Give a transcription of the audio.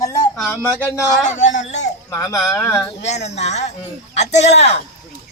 ஆமா கண்ணா. ஆடை வேணும்ல? மாமா. வேணும்னா அத்தைகளா.